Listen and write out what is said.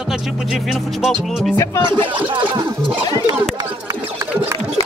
Eu tô tipo Divino Futebol Clube. Você falou.